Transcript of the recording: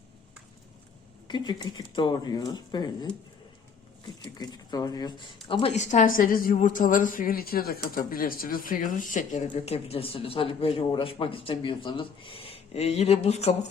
Küçük küçük doğruyoruz böyle. Küçük küçük doğruyoruz. Ama isterseniz yumurtaları suyun içine de katabilirsiniz. Suyunu şekere dökebilirsiniz. Hani böyle uğraşmak istemiyorsanız. Yine buz kabuk.